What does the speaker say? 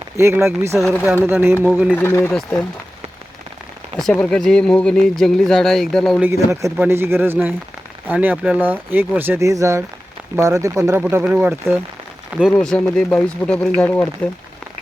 1,20,000 रुपये अनुदान हे मोहगणीचं मिळत असतं. अशा प्रकारचे हे मोहगणी जंगली झाड आहे. एकदा लावले की त्याला खत पाण्याची गरज नाही आणि आपल्याला एक वर्षात हे झाड 12 ते 15 फुटापर्यंत वाढतं. 2 वर्षामध्ये 22 फुटापर्यंत झाड वाढतं.